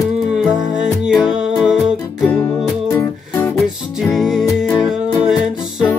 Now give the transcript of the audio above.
Mine your gold with steel and sword.